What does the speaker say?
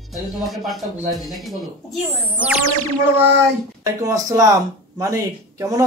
তাহলে তোমাকে পাঠটা বুঝাই দিই নাকি বলো? জি বড় ভাই। আসসালামু আলাইকুম বড় ভাই। ওয়ালাইকুম আসসালাম। মানিক কেমন?